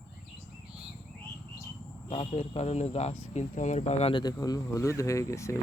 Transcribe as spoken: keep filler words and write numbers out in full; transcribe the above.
তাপের কারণে গাছ কিন্তু আমার বাগানে দেখুন হলুদ হয়ে গেছে।